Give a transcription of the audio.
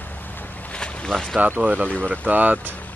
La Statua de la Libertad.